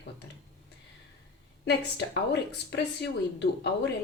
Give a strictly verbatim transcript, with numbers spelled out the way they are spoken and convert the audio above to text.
ಇಟ್ಕೋತಾರೆ. ನೆಕ್ಸ್ಟ್, ಅವ್ರು ಎಕ್ಸ್ಪ್ರೆಸಿವ್ ಇದ್ದು ಅವರೆಲ್ಲ.